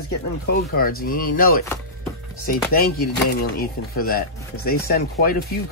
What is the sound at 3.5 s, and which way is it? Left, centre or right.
Speech, centre.